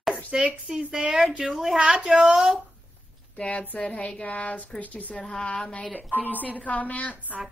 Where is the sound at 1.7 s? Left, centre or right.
Right.